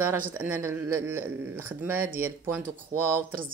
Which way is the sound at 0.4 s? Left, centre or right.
Centre.